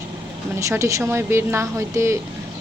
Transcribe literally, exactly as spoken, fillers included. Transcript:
মানে সঠিক সময় বের না হইতে।